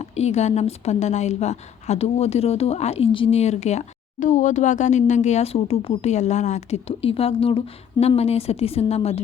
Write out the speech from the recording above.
ಈಗ ನಮ್ಮ ಸ್ಪಂದನ ಇಲ್ವಾ, ಅದು ಓದಿರೋದು ಆ ಇಂಜಿನಿಯರ್ಗೆ. ಅದು ಓದುವಾಗ ನಿನ್ನಂಗೆಯ ಸೂಟು ಬೂಟು ಎಲ್ಲನೂ ಆಗ್ತಿತ್ತು. ಇವಾಗ ನೋಡು, ನಮ್ಮ ಮನೆ ಸತೀಸನ್ನ ಮದುವೆ.